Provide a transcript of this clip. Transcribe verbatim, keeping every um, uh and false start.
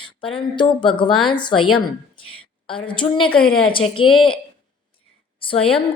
પરંતુ ભગવાન સ્વયં અર્જુનને કહી રહ્યા છે કે સ્વયં.